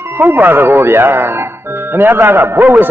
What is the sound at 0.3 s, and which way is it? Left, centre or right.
A man's voice, right.